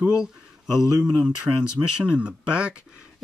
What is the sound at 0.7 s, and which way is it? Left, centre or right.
Speech, centre.